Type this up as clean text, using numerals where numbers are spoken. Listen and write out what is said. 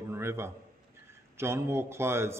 River. John wore clothes.